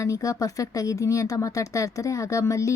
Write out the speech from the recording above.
ನಾನೀಗ ಪರ್ಫೆಕ್ಟ್ ಆಗಿದ್ದೀನಿ ಅಂತ ಮಾತಾಡ್ತಾ ಇರ್ತಾರೆ. ಆಗ ಮಲ್ಲಿ.